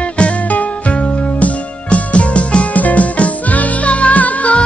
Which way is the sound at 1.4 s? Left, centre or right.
Left.